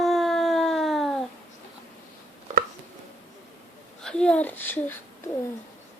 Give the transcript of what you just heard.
Hıyar çıktı.